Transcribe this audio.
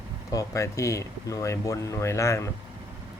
ก็ไปที่หน่วยบนหน่วยล่างนะ